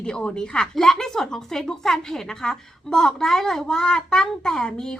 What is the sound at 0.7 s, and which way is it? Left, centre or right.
Speech, centre.